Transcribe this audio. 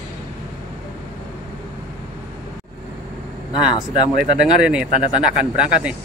Nah, sudah mulai terdengar ini tanda-tanda akan berangkat nih.